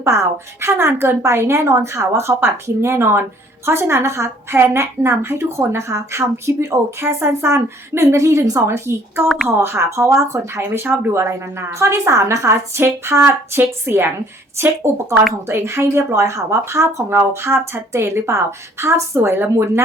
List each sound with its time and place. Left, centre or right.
0.0 s speech: right